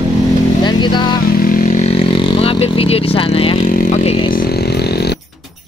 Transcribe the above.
Dan kita mengambil video di sana ya. Oke guys.